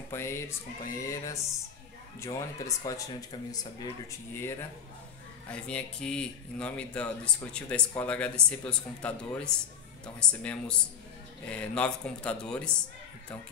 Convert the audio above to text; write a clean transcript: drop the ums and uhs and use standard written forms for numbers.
Companheiros, companheiras, Johnny pela Escola Itinerante Caminho do Saber de Ortigueira. Aí vim aqui, em nome do coletivo da escola, agradecer pelos computadores. Então recebemos 9 computadores, então que